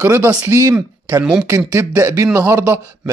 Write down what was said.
رضا سليم كان ممكن تبدأ بيه النهاردة.